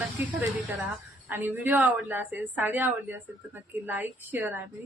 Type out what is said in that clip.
नक्की खरेदी करा आणि व्हिडिओ आवडला असेल, साडी आवडली असेल तर नक्की लाईक, शेअर आणि.